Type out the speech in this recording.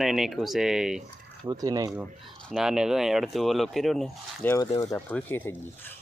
નાખ્યું છે, ગૂંથી નાખ્યું. નાને તો અહીં અડધું ઓલું કર્યું ને, દેવો દેવો ત્યાં ભૂખી થઈ ગઈ.